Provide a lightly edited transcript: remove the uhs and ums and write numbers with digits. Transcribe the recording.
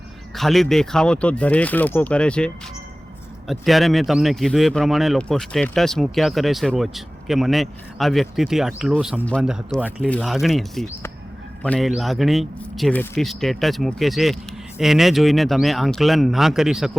ખાલી દેખાવો તો દરેક લોકો કરે છે. અત્યારે મેં તમને કીધું એ પ્રમાણે લોકો સ્ટેટસ મૂક્યા કરે છે રોજ કે મને આ વ્યક્તિથી આટલો સંબંધ હતો, આટલી લાગણી હતી. પણ એ લાગણી જે વ્યક્તિ સ્ટેટસ મૂકે છે એને જોઈને તમે આંકલન ના કરી શકો.